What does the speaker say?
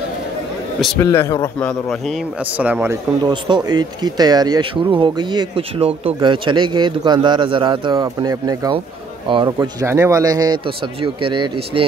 बिस्मिल्लाहिर्रहमानिर्रहीम। अस्सलाम वालेकुम दोस्तों, ईद की तैयारियां शुरू हो गई है। कुछ लोग तो गए चले गए दुकानदार हज़रात अपने अपने गांव, और कुछ जाने वाले हैं। तो सब्जियों के रेट इसलिए।